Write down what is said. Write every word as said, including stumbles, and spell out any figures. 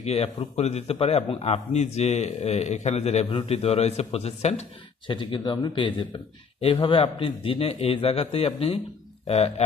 Approve করে দিতে পারে এবং আপনি যে এখানে যে রেভিনিউটি দেওয়া রয়েছে পঁচিশ সেন্ট, সেটি কিন্তু আপনি পেয়ে যাবেন। এইভাবে আপনি দিনে এই জায়গাতেই আপনি।